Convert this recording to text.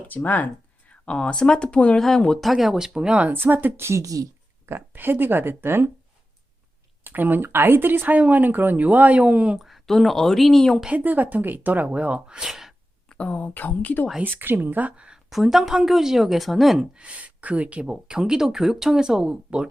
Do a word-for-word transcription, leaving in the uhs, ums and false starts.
없지만 어, 스마트폰을 사용 못하게 하고 싶으면 스마트 기기, 그러니까 패드가 됐든 아니면 아이들이 사용하는 그런 유아용 또는 어린이용 패드 같은 게 있더라고요. 어, 경기도 아이스크림인가? 분당 판교 지역에서는 그 이렇게 뭐 경기도 교육청에서 뭐.